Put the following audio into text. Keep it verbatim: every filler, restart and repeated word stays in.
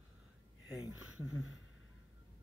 Yay.